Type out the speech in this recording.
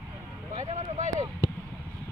বাইরে মারবে, বাইরে।